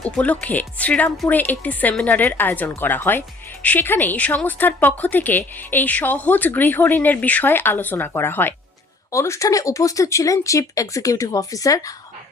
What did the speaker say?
উপলক্ষে শ্রীরামপুরে একটি সেমিনারের আয়োজন করা হয়। সেখানেই সংস্থার পক্ষ থেকে এই সহজ গৃহ ঋণের বিষয়ে আলোচনা করা হয়। অনুষ্ঠানে উপস্থিত ছিলেন chief executive officer.